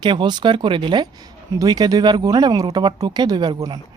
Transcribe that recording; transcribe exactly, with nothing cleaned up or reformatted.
কে whole square করে দিলে দুইকে দুইবার গুণন এবং রুট ওভার টুকে দুইবার গুণন।